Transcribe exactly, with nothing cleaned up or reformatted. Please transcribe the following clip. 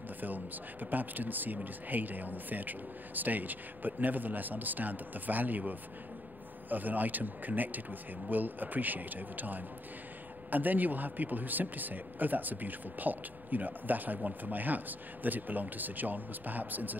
The films, but perhaps didn't see him in his heyday on the theatrical stage, but nevertheless understand that the value of, of an item connected with him will appreciate over time. And then you will have people who simply say, oh, that's a beautiful pot, you know, that I want for my house. That it belonged to Sir John was perhaps incidental.